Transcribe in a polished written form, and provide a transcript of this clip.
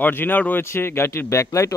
Original রয়েছে, গাড়িটির backlight.